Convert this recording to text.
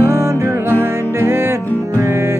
Underlined in red.